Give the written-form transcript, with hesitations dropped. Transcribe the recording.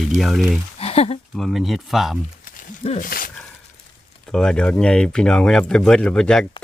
เดียวเลย มันเป็นเฮ็ดฟาร์ม เพราะว่าดอกใหญ่พี่น้องเพิ่นเอาไปเบิดแล้วบ่จัก